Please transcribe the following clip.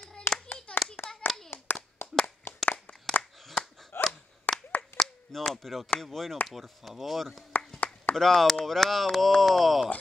El relojito, chicas, dale. No, pero qué bueno, por favor. ¡Bravo, bravo!